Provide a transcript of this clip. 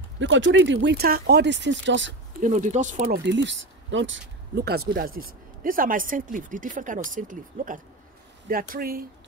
Because during the winter, all these things just, you know, they just fall off. The leaves don't look as good as this. These are my scent leaf, the different kind of scent leaf. Look at, there are three.